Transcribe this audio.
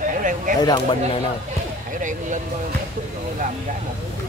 Đây đàn bình này nè. Ở đây lên coi làm gái một.